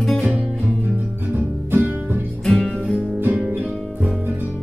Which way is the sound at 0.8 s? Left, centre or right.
Right.